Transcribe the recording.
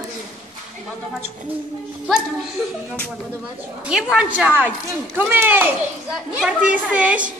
Ładować. Nie włączaj! Tomek! Twardy jesteś?